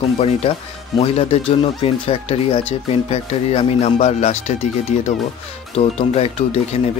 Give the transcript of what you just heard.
কোম্পানিটা মহিলাদের জন্য পেন ফ্যাক্টরি আছে। পেন ফ্যাক্টরির আমি নাম্বার লাস্টের দিকে দিয়ে দেবো, তো তোমরা একটু দেখে নেবে।